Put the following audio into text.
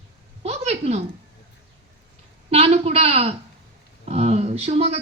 ಹೋಗ್ಬೇಕು ನಾವು. ನಾನು ಕೂಡ ಶಿವಮೊಗ್ಗ.